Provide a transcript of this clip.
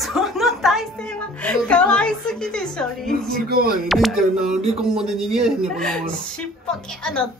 その体勢は可愛すぎでしょ、りんちゃん。かわいい。りんちゃんの離婚後で逃げやへんねん、この。尻尾キューなっ